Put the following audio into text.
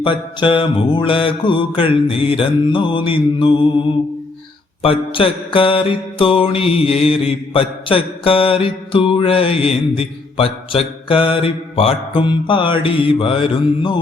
പച്ചമുളകുകൾ നിരന്നു നിന്നു. പച്ചക്കറിത്തോണിയേറി പച്ചക്കറിത്തുഴയേന്തി പച്ചക്കറിപ്പാട്ടും പാടി വരുന്നു.